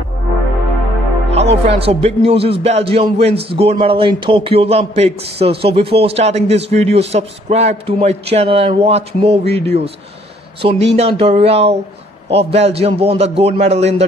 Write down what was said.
Hello friends, so big news is Belgium wins gold medal in Tokyo Olympics. So before starting this video, subscribe to my channel and watch more videos. So Nina Derwael of Belgium won the gold medal in the